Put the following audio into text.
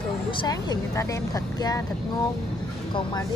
Thường buổi sáng thì người ta đem thịt ra, thịt ngô, còn mà đi.